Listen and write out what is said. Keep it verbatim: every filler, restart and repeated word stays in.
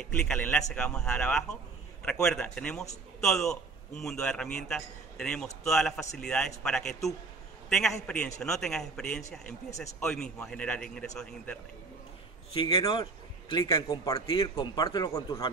Clic al enlace que vamos a dar abajo. Recuerda, tenemos todo un mundo de herramientas, tenemos todas las facilidades para que tú tengas experiencia o no tengas experiencia, empieces hoy mismo a generar ingresos en internet. Síguenos, clica en compartir, compártelo con tus amigos.